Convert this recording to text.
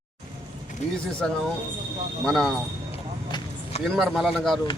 BC సంఘం మన తీన్మార్ మల్లన్న గారు.